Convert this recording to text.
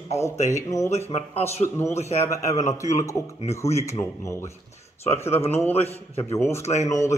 Altijd nodig, maar als we het nodig hebben, hebben we natuurlijk ook een goede knoop nodig. Zo heb je daarvoor nodig. Je hebt je hoofdlijn nodig.